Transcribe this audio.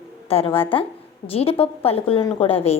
తర్వాత జీడిపప్పు పలుకులను కూడా వేసి.